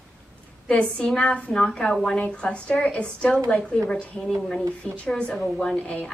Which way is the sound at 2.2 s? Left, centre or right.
Centre.